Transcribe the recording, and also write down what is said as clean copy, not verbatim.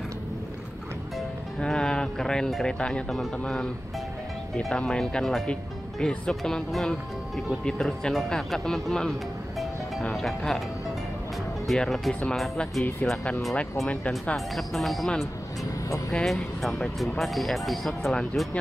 Nah, keren keretanya teman-teman. Kita mainkan lagi besok teman-teman. Ikuti terus channel kakak teman-teman. Nah, kakak biar lebih semangat lagi, silahkan like, komen, dan subscribe teman-teman. Oke, sampai jumpa di episode selanjutnya.